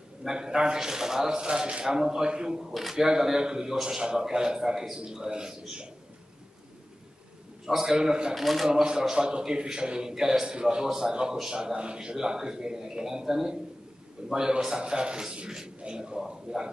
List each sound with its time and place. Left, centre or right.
0.2 s a man's voice: centre
2.7 s speech: centre
3.0 s a man's voice: centre
7.6 s a man's voice: centre
8.4 s speech: centre
8.6 s a man's voice: centre